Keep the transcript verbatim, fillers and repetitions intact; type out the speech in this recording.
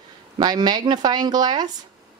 My magnifying glass.